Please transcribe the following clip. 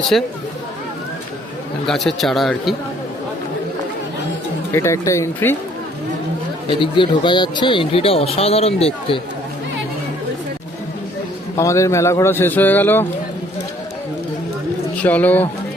গাছের চারা আর কি। এটা একটা এন্ট্রি, এদিক দিয়ে ঢোকা যাচ্ছে। এন্ট্রিটা অসাধারণ দেখতে। আমাদের মেলা ঘোরা শেষ হয়ে গেল, চলো।